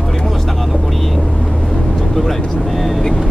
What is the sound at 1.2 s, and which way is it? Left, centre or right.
Vehicle, left.